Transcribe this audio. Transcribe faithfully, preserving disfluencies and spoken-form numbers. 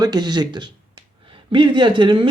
Geçecektir. Bir diğer terimimiz.